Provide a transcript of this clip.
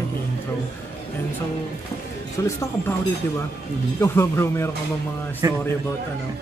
Intro. And so let's talk about it, di ba? Ikaw ba, bro, meron ka bang mga story about ano?